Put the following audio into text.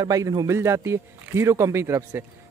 Bike देखने को मिल जाती है हीरो कंपनी की तरफ से।